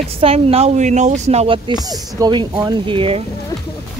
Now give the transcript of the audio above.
Next time now we knows now what is going on here.